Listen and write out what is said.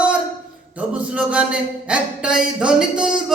তবু স্লোগানে একটাই ধ্বনি তুলব।